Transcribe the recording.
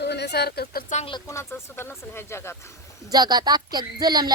सोन्यासारखं तर चांगलं कुणाचं सुद्धा नसेल ह्या जगात. जगात अख्ख्या जलमल्या.